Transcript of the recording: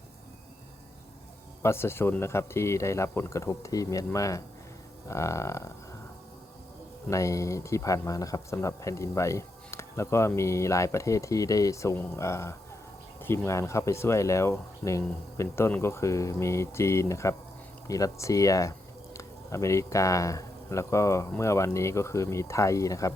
ประชาชนนะครับที่ได้รับผลกระทบที่เมียนมา ในที่ผ่านมานะครับสำหรับแผ่นดินไหว แล้วก็มีหลายประเทศที่ได้ส่งทีมงานเข้าไปช่วยแล้วหนึ่งเป็นต้นก็คือมีจีนนะครับ มีรัสเซีย อเมริกา แล้วก็เมื่อวันนี้ก็คือมีไทยนะครับ